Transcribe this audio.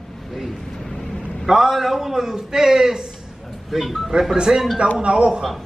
Sí. Cada uno de ustedes representa una hoja.